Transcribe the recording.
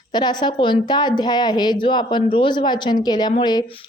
तर असा कोणता अध्याय आहे जो आपण रोज वाचन केल्यामुळे